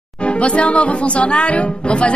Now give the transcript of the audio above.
Você é um novo funcionário? Vou fazer.